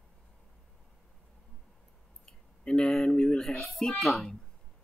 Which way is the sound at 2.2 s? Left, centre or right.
Centre.